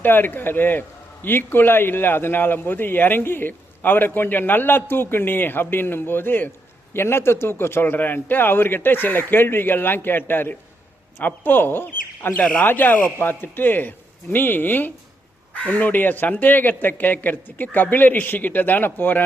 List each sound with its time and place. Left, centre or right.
0.0 s a man's voice: left